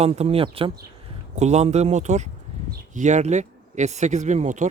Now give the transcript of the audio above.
Tanıtımını yapacağım. Kullandığım motor yerli S8000 motor.